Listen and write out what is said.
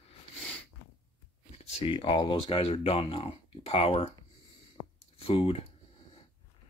You can see all those guys are done now. Your power, food.